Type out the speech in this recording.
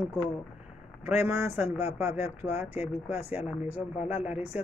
Donc, vraiment, ça ne va pas avec toi. Tu es beaucoup assis à la maison. Voilà la recette.